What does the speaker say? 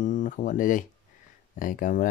không vấn đề gì. Đấy, camera.